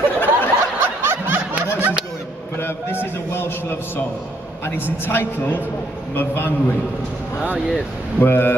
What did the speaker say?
My voice is going, but this is a Welsh love song, and it's entitled Myfanwy. Ah, yes. Where